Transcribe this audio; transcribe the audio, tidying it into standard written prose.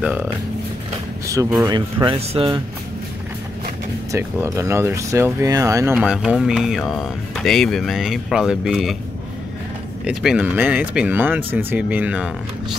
The Subaru Impreza. Take a look, another Silvia. I know my homie David, man, he probably be. It's been a minute, it's been months since he been.